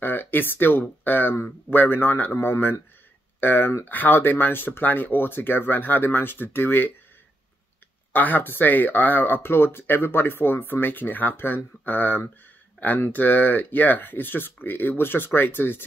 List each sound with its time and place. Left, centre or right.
0.0 s speech: left
8.1 s speech: left